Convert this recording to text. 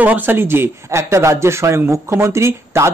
প্রভাবশালী যে একটা রাজ্যের স্বয়ং মুখ্যমন্ত্রী তার।